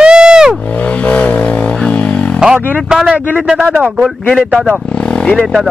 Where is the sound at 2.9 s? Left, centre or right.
Centre.